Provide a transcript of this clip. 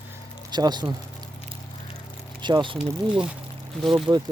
Часу не було доробити.